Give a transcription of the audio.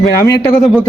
আমি একটা কথা বলতে।